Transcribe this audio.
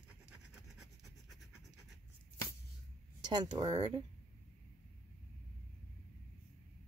10th word.